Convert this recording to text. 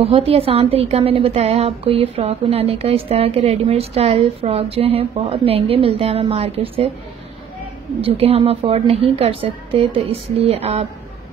बहुत ही आसान तरीका मैंने बताया आपको ये फ़्रॉक बनाने का। इस तरह के readymade style frock जो हैं बहुत महंगे मिलते हैं हमें मार्केट से, जो कि हम अफोर्ड नहीं कर सकते, तो इसलिए आप।